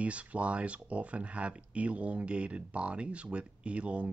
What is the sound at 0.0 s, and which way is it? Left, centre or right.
Speech, right.